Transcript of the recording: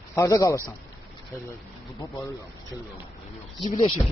Harda qalırsan? Zibil eşib.